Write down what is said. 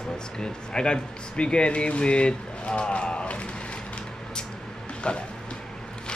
That's good. I got spaghetti with got that.